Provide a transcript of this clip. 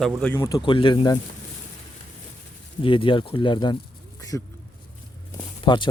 Burada yumurta kolilerinden ve diğer kolilerden küçük parça.